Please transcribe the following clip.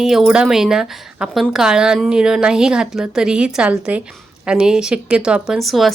एवढा महिना आपण काळं आणि निळं नाही घातलं तरीही चालतंय आणि शक्यतो आपण सुवास.